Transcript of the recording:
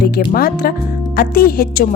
ಮಾತ್ರ ಅತಿ ಹೆಚ್ಚು.